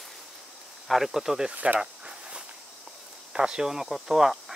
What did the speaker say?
あることですから、多少のことは。